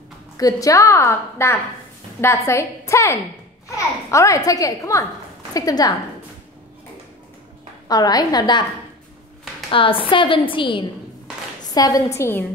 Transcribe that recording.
Good job. Dad say 10. 10. All right, take it. Come on. Take them down. All right, now Dad. 17. 17.